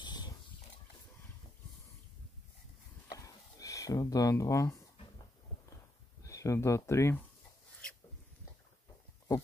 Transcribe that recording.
Сюда два. Сюда три. Оп.